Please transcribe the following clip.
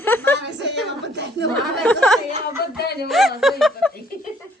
મારે છે એમાં બધાયને. મારે છે ને એવા બધાયને હોવા જોઈએ પતિ.